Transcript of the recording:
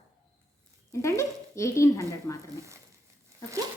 ఎంతండి? 1800 మాత్రమే. ఓకే.